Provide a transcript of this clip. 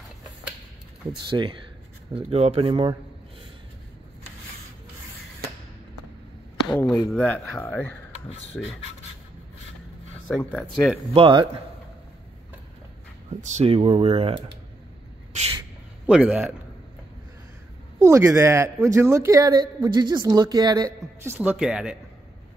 Let's see. Does it go up anymore? Only that high. Let's see. I think that's it, but let's see where we're at. Psh, look at that. Look at that. Would you look at it? Would you just look at it? Just look at it.